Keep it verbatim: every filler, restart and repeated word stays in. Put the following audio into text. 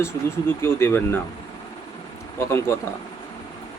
শুধু শুধু কেউ দেবেন না, প্রথম কথা।